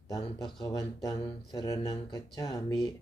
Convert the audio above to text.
Taṃ bhagavantaṃ saraṇaṃ gacchāmi.